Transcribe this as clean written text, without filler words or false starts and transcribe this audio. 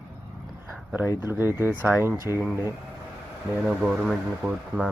రైతులకైతే సాయం చేయండి. నేను గవర్నమెంట్ని కోరుతున్నాను.